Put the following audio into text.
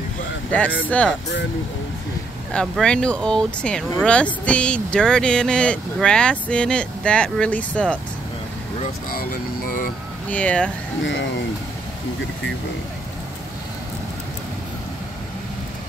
That sucks. A brand new old tent. A brand new old tent. Rusty, dirt in it, grass in it. That really sucks. Yeah, rust all in the mud. Yeah. Yeah, let me get the key for it.